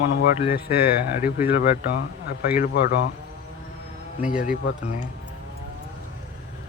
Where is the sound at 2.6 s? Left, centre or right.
Left.